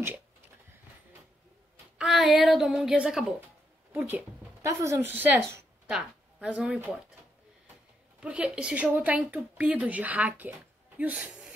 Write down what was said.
A era do Among Us acabou. Por quê? Tá fazendo sucesso? Tá, mas não importa. Porque esse jogo tá entupido de hacker. E os